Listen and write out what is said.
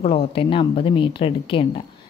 Cloth തന്നെ 50 metre എടുക്കേണ്ട.